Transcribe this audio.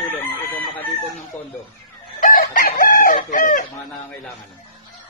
Tulong upang makalikom ng pondo at makapagbigay tulong sa mga nangangailangan.